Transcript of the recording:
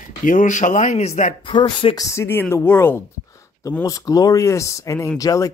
Yerushalayim is that perfect city in the world, the most glorious and angelic.